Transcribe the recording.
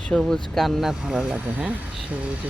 সবুজ কান্না ভালো লাগে, হ্যাঁ, সবুজ।